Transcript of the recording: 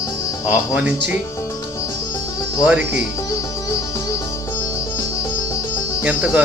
ఆహ్వానించి వారికి ఎంతగానో.